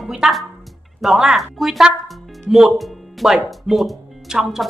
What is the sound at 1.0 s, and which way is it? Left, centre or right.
Speech, centre.